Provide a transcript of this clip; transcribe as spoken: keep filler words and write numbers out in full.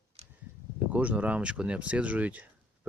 І кожну рамочку не обсиджують.